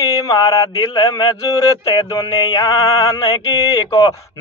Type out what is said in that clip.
म्हारा दिल में जुर्रत दुनिया की को।